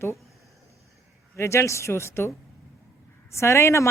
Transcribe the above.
Results చూస్తూ సరైన.